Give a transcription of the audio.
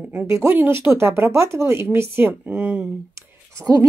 Бегонии, ну что-то обрабатывала и вместе с клубникой.